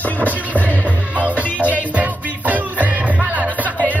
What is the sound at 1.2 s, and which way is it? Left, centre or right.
Music, right.